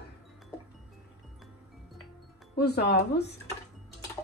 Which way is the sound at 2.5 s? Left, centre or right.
Left.